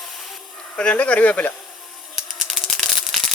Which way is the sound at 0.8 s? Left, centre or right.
Centre.